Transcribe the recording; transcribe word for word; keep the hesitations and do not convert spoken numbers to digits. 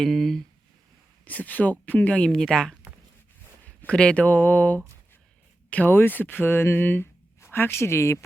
숲속 풍경입니다. 그래도 겨울숲은 확실히.